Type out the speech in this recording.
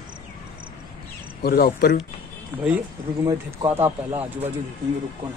और का ऊपर भी भाई रुक मैं देखो आता पहला आजू बाजू देखेंगे रुक को ना।